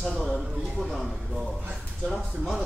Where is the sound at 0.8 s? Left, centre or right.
Centre.